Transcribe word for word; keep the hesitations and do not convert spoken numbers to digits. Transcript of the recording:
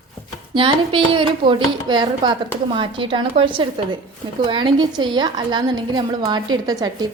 ഞാനിപ്പോൾ ഈ ഒരു പൊടി വേറൊരു പാത്രത്തേക്ക് മാറ്റിയിട്ടാണ് കുഴച്ചെടുത്തത്. നിങ്ങൾക്ക് വേണമെങ്കിൽ ചെയ്യുക, അല്ലാന്നുണ്ടെങ്കിൽ നമ്മൾ വാട്ടിയെടുത്ത ചട്ടി.